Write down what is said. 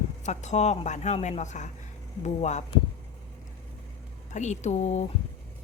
ฟักทองบ้านเฮาแม่นบ่คะบวบ ผักอีตู